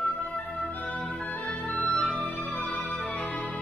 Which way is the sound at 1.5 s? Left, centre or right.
Left.